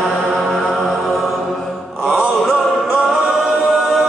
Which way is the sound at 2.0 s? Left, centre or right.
Right.